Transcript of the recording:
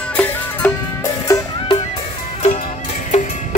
(no speech)